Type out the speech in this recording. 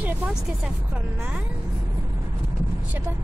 Je pense que ça fera mal. Je sais pas.